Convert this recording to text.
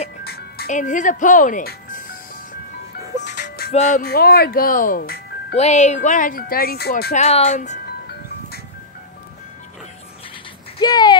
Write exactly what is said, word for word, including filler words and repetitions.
And his opponent from Largo, weigh one hundred thirty-four pounds, Jay.